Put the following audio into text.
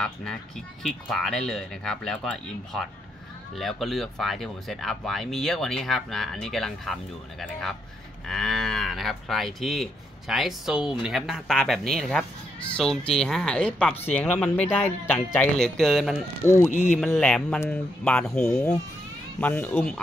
ครับนะคลิกขวาได้เลยนะครับ แล้วก็ Import แล้วก็เลือกไฟล์ที่ผม set up ไว้มีเยอะกว่านี้ครับนะอันนี้กำลังทำอยู่นะครับ นะครับใครที่ใช้ซูมนะครับหน้าตาแบบนี้นะครับซูม G5 เอ้ยปรับเสียงแล้วมันไม่ได้ดั่งใจเหลือเกิน มันอู้อี้มันแหลมมันบาดหู มันอุ้ม